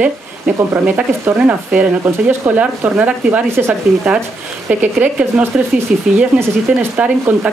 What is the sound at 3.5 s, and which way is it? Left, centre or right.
Speech, right.